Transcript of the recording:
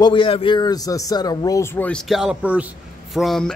What we have here is a set of Rolls-Royce calipers from